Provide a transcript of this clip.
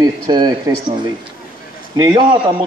Mitt kristna liv. Niin johata mut.